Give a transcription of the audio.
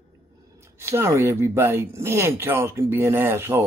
Sorry, everybody. Man, Charles can be an asshole.